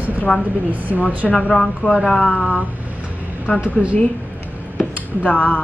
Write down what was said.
Sto trovando benissimo, ce ne avrò ancora tanto così da.